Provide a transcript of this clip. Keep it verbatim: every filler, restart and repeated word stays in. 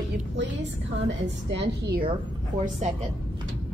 You please come and stand here for a second.